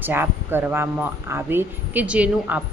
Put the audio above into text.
જાપ કરવામાં આવે કે જેનું.